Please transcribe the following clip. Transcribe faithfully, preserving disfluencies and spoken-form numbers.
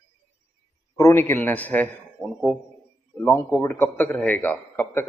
Chronic illness है उनको। Long Covid कब तक रहेगा, कब तक?